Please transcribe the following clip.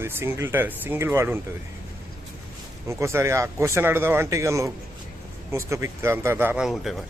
Single వాడు ఉంటుంది. ఇంకోసారి ఆ క్వశ్చన్ అడుగుదామంటే ఇక నువ్వు మూసుక పిక్తుంది, అంత దారుణంగా ఉంటాయి మరి.